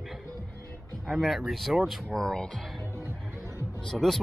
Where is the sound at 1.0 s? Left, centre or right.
Centre.